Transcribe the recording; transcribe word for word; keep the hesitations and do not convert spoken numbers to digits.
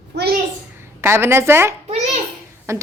Police. काय बनायचं आहे? पोलीस. आणि.